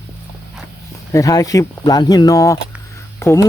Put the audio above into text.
ท้ายๆคลิปหลานหินนอ ผม